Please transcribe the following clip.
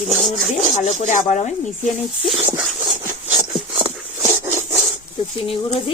চিনি গুঁড়ো দিয়ে ভালো করে আবার আমি মিশিয়ে নিচ্ছি। তো চিনি গুঁড়ো দিয়ে।